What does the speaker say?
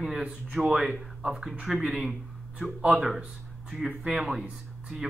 Happiness, joy of contributing to others, to your families, to your